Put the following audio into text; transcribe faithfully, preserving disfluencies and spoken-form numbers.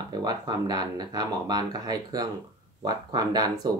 ไปวัดความดันนะคะ หมอบ้านก็ให้เครื่องวัดความดันสูง